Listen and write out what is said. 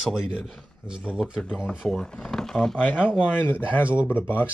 Slated is the look they're going for. I outlined that it has a little bit of box.